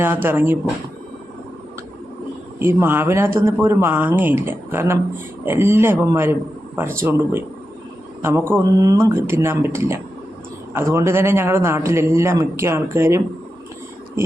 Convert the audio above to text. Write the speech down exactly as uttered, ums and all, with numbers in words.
അതിനകത്ത് ഇറങ്ങിപ്പോകും. ഈ മാവിനകത്തൊന്നും ഇപ്പോൾ ഒരു മാങ്ങയില്ല. കാരണം എല്ലാ ഇവന്മാരും പറിച്ചു കൊണ്ടുപോയി. നമുക്കൊന്നും തിന്നാൻ പറ്റില്ല. അതുകൊണ്ട് തന്നെ ഞങ്ങളുടെ നാട്ടിലെല്ലാം മിക്ക ആൾക്കാരും.